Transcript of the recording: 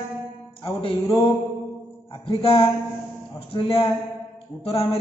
ଆଉ ଗୋଟେ Europe, Africa, Australia, ଉତ୍ତର ଆମେରିକା।